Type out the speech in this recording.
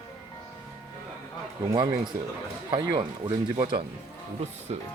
용마맹수, 파이온, 오렌지 버전, 우루스.